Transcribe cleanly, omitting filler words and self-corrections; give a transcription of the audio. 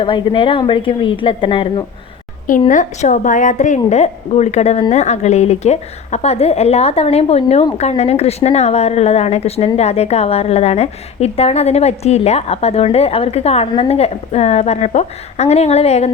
വൈകുന്നേരം ആകുമ്പോഴേക്കും വീട്ടിലെത്തണമായിരുന്നു. ഇന്ന് ശോഭായാത്രയുണ്ട് ഗൂളിക്കടവെന്ന് അഗളിയിലേക്ക്. അപ്പോൾ അത് എല്ലാ തവണയും പൊന്നും കണ്ണനും കൃഷ്ണനാവാറുള്ളതാണ്, കൃഷ്ണനും രാധയൊക്കെ ആവാറുള്ളതാണ്. ഇത്തവണ അതിന് പറ്റിയില്ല. അപ്പോൾ അതുകൊണ്ട് അവർക്ക് കാണണമെന്ന് പറഞ്ഞപ്പോൾ അങ്ങനെ ഞങ്ങൾ വേഗം.